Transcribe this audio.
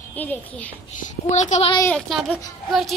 ये देखिए कूड़ा कबाड़ा ही रखना यहाँ पे।